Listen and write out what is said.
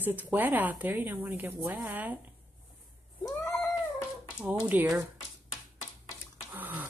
It's wet out there. You don't want to get wet. Oh dear.